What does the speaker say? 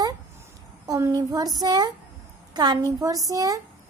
Omnivores हैं, carnivores हैं।